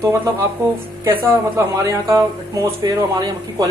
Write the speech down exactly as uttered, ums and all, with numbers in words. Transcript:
तो मतलब आपको कैसा, मतलब हमारे यहाँ का एटमॉस्फेयर और हमारे यहाँ की क्वालिटी।